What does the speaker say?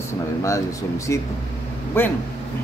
Una vez más, yo soy Luisito. Bueno,